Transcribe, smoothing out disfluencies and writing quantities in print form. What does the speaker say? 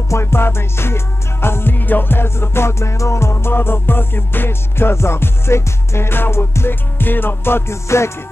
2.5 ain't shit. I leave your ass in the park laying on a motherfucking bench. 'Cause I'm sick and I will flick in a fucking second.